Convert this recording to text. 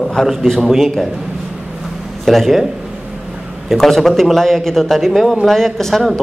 Harus disembunyikan. Jelas ya? Ya kalau seperti melayat itu tadi, memang melayat ke sana untuk